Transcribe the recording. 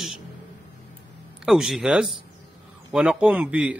أو جهاز، ونقوم.